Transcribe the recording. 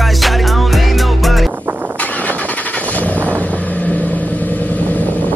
I don't need nobody.